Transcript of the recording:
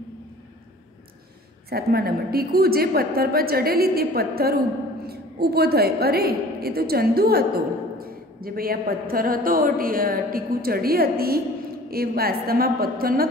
સાતમા નંબર, ટીકુ જે પથ્થર પર ચડેલી તે પથ્થર ઊભો થયો. અરે, એ તો ચંદુ હતો. જે ભાઈ આ પથ્થર હતો, ટીકુ ચડી હતી, એ વાસ્તવમાં પથ્થર નતો.